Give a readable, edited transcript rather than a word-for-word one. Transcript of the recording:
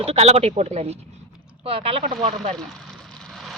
கடலக்கொட்டையை போட்டுக்கலாம். நீ இப்போ கடலக்கொட்டை போடுறோம் பாருங்க.